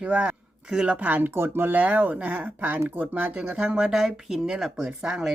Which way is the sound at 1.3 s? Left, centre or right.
Right.